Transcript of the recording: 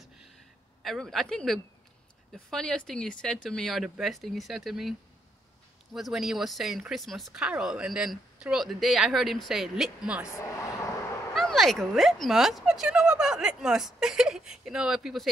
I think the funniest thing he said to me, or the best thing he said to me, was when he was saying Christmas Carol, and then throughout the day I heard him say litmus. I'm like, litmus? What you know about litmus? You know what people say?